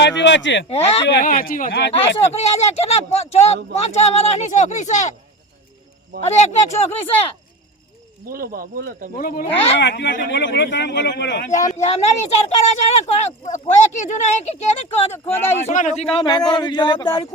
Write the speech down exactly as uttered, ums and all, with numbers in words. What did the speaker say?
સાચી વાત છે, સાચી વાત છે. સાચી વાત. આ છોકરી આજે કેટલા પ- છ પાંચ છ વર્ષની છોકરી છે અને એક ને એક છોકરી છે. બોલો બોલો બોલો. હા, સાચી વાત છે. બોલો બોલો, તમે બોલો બોલો. એમ- એમને વિચાર કરો છો ને, કો- કોઈએ કીધું નહીં કે કેને ખોદ- ખોદાયું છે. નજીક આવો, ભયંકર વિડીયો.